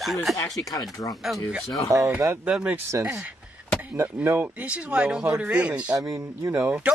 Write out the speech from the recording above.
She was actually kind of drunk, too, so. Oh, that makes sense. No, no. This is why I don't go to raves. I mean, you know.